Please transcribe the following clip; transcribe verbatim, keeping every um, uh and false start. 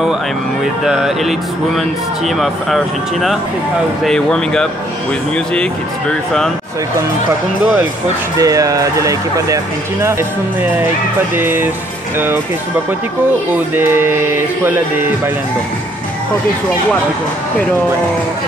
I'm with the elite women's team of Argentina. See how they warming up with music, it's very fun. Soy con Facundo, el coach de, uh, de la equipa de Argentina. ¿Es una equipa de uh, hockey subacuático o de escuela de bailando? Hockey subacuático, pero.